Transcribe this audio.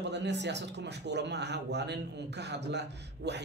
Badan nin siyaasad ku mashquula ma aha, waa nin uun ka hadla wax.